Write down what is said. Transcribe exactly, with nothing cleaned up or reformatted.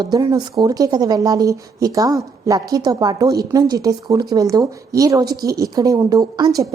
పొద్దున నువ్వు స్కూల్కే కదా వెళ్ళాలి, ఇక లక్కీతో పాటు ఇట్నుంచి ఇటే స్కూల్కి వెళ్దు, ఈ రోజుకి ఇక్కడే ఉండు అని చెప్పి.